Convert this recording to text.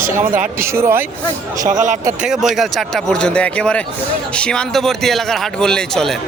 আমাদের হাটটি শুরু হয় সকাল 8টার থেকে বৈকাল 4টা পর্যন্ত, একেবারে সীমান্তবর্তী এলাকার হাট বললেই চলে।